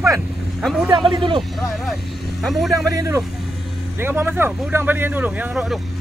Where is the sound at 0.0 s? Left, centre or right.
Centre.